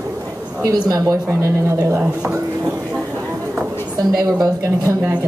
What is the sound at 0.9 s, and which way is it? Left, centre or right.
A woman's voice, right.